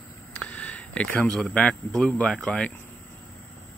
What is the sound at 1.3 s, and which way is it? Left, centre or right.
Speech, centre.